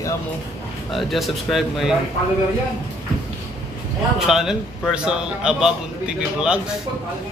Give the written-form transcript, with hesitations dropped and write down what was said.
Amo. Just subscribe my channel, Personal Ababon TV Vlogs.